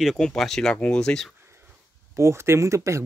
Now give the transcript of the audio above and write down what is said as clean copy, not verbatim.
Queria compartilhar com vocês por ter muita pergunta.